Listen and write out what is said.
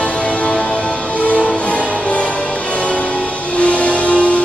(no speech)